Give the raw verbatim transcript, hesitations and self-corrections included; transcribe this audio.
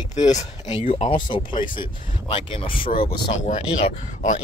This and you also place it like in a shrub or somewhere in a or.